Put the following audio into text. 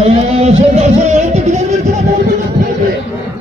Sudah.